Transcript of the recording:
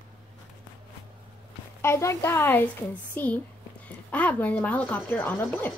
As you guys can see, I have landed my helicopter on a blimp.